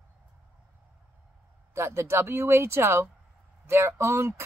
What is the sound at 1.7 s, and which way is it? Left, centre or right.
Speech, right.